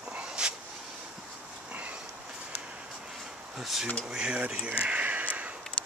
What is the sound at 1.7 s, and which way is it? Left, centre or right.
Train, right.